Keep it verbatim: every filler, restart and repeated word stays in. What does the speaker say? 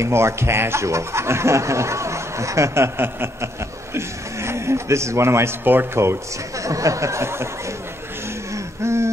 More casual. This is one of my sport coats.